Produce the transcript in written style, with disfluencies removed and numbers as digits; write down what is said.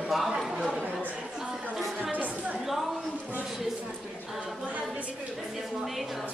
This kind of long brushes, this is made of.